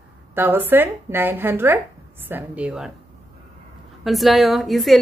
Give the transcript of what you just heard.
1971. മനസ്സിലായോ? ഈസി.